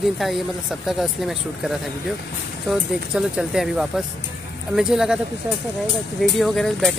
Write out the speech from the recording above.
दिन था ये, मतलब सप्ताह का, इसलिए मैं शूट कर रहा था वीडियो। तो देख चलो चलते हैं अभी वापस। अब मुझे लगा था कुछ ऐसा रहेगा कि रेडियो वगैरह बैठे।